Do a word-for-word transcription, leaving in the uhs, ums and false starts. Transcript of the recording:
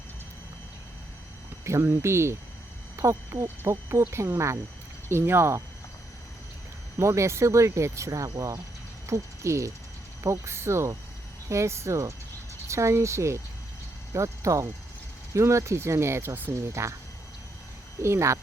변비, 복부, 복부 팽만, 이뇨, 몸에 습을 배출하고 붓기, 복수, 해수, 천식, 요통, 류머티즘에 좋습니다. 이.